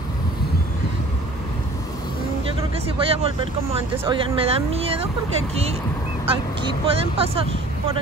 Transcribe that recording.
Yo creo que sí voy a volver como antes. Oigan, me da miedo porque aquí pueden pasar por